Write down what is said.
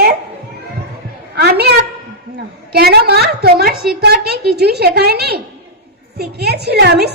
আমি না। কেন মা, তোমার শিক্ষককে কিছুই শেখায়নি? শিখিয়েছিল, আমি।